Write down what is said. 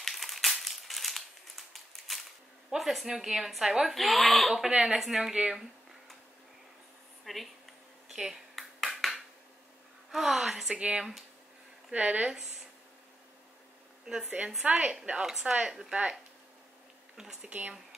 What if there's no game inside? What if when we open it and there's no game? Ready? Okay. Oh, there's a game. There it is. That's the inside, the outside, the back. That's the game.